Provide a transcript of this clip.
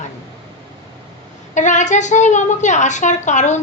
রাজা সাহেব আমাকে আসার কারণ।